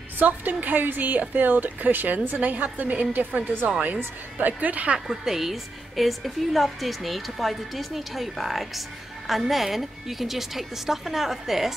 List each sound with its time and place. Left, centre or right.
0.2 s a woman's voice: right
5.0 s a woman's voice: centre